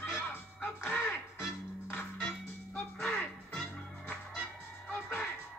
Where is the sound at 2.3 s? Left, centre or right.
Centre.